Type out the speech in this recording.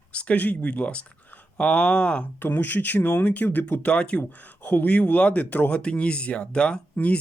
Скажіть, будь ласка. А, тому що чиновників, депутатів, холуїв влади трогати нельзя, да?